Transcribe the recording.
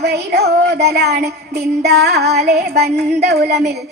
വൈലോതലാണ് ബിന്ദാലെ ബന്ധൗലമിൽ.